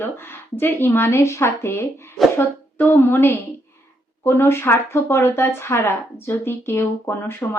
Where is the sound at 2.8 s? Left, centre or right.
Left.